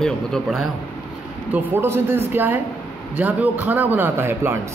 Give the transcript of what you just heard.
हो, मैं तो पढ़ाया हूँ। तो फोटोसिंथेसिस क्या है? जहाँ पे वो खाना बनाता है प्लांट्स।